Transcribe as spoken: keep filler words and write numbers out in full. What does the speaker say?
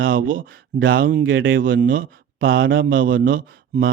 ನಾವು ದಾವಣಗೆರೆಯನ್ನು ಪ್ರಾರಂಭವನ್ನು.